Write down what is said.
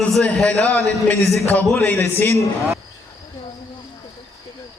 Helal etmenizi kabul eylesin.